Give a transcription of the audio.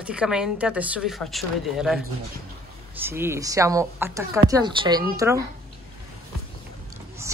Praticamente adesso vi faccio vedere. Sì, siamo attaccati al centro.